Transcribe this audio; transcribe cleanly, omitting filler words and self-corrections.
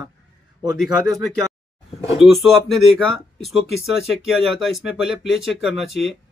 और दिखाते हैं उसमें क्या। दोस्तों आपने देखा इसको किस तरह चेक किया जाता है। इसमें पहले प्ले चेक करना चाहिए।